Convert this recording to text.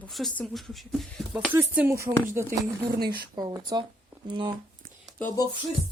Bo wszyscy muszą iść do tej durnej szkoły, co? No. No bo wszyscy.